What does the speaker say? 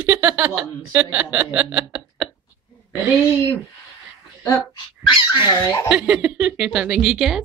One straight at him. Ready? Up. Sorry. I don't think he cares.